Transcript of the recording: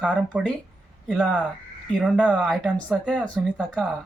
కారం పొడి, ఇలా ఈ రెండు ఐటమ్స్ అయితే సునీతక్క.